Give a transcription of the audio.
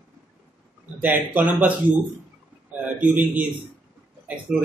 that Columbus used during his exploration.